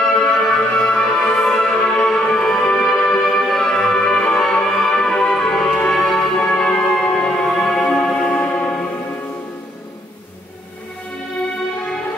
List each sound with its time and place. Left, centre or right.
0.1 s music: centre
6.9 s music: centre
8.5 s music: left